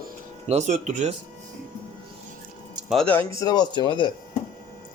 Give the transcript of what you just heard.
Nasıl öttüreceğiz? Hadi hangisine basacağım hadi.